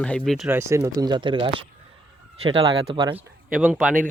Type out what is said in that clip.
Hybrid রয়েছে নতুন জাতের ঘাস, সেটা লাগাতে পারেন। এবং পানির।